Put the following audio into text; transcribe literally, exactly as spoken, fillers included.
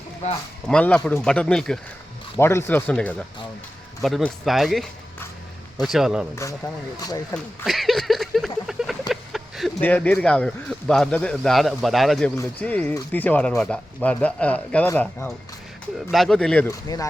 మళ్ళీ అప్పుడు butter milk బాటిల్స్లో వస్తుండే కదా, అవును. బటర్ మిల్క్ తాగి వచ్చేవాళ్ళం అన్నమాట. దొంగతనం చేసి పైసలు. నే- నేను కాదు, మా అన్న నాన్న మా నాన్న జేబుల నుంచి తీసేవాడు అనమాట మా అన్న, ఆ, కదన్నా? అవు. నాకు తెలియదు. నేను.